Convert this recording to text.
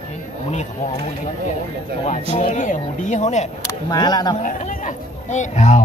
หมู่นี้เขาเอาหมู่นี้ เพราะว่าเนื้อเนี่ยหูดีเขาเนี่ย มาละเนาะ เอา